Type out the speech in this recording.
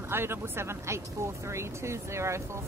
077 843 2044.